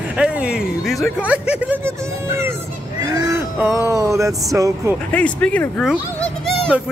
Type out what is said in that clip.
Hey, these are cool. Look at these. Oh, that's so cool. Hey, speaking of Groot, look,